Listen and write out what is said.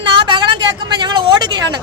ആ ബഹളം കേൾക്കുമ്പോൾ ഞങ്ങൾ ഓടുകയാണ്.